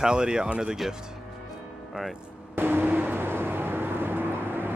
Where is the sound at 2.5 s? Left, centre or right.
Right.